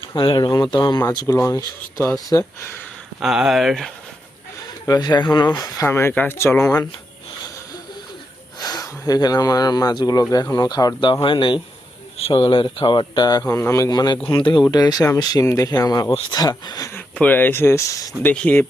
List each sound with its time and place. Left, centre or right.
0.2 s speech: left
1.1 s speech: left
3.2 s speech: centre
4.9 s speech: left
5.8 s speech: left
8.5 s speech: left
11.0 s speech: left
13.6 s speech: left
13.9 s speech: left
14.3 s speech: left
14.6 s speech: left
17.2 s speech: left
18.3 s speech: centre